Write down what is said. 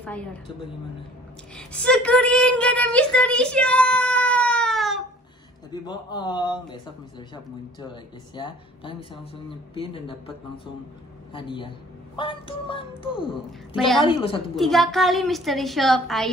Fire. Coba gimana? Syukurin gak ada mystery shop. Tapi bohong, besok mystery shop muncul ya guys ya. Kalian bisa langsung nyepin dan dapat langsung hadiah. Mantul mantul. Tiga kali lo satu bulan. 3 kali mystery shop. Ayo.